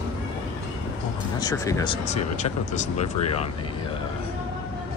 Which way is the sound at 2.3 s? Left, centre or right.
Left.